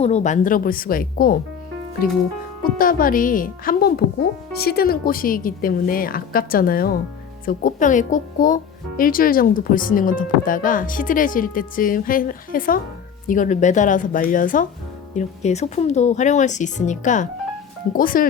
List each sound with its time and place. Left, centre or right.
0.0 s speech: left
2.7 s speech: left